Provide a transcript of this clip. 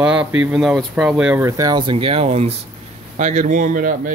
Up, even though it's probably over 1,000 gallons, I could warm it up.